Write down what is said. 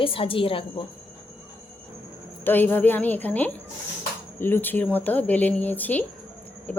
সাজিয়ে রাখবো। তো এইভাবে আমি এখানে লুচির মতো বেলে নিয়েছি।